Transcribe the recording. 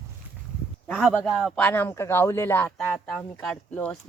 हा बघा, पान आमका गावलेला. आता आता आम्ही काढलो.